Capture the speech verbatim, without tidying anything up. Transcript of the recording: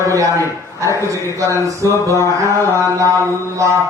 বলি আমিন। আরেকটু জিকির করেন, সুবহানাল্লাহ।